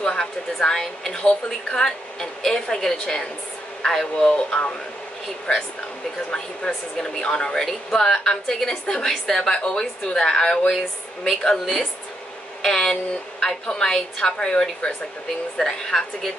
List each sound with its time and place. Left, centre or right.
0.0 s a woman's voice: centre
1.1 s a woman's voice: left
1.8 s speech: centre
6.3 s speech: centre